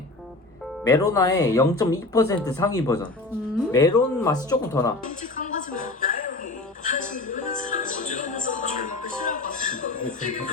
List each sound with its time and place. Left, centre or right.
0.9 s speech: centre
5.0 s music: left